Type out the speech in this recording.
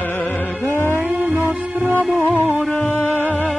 Del nostro amore.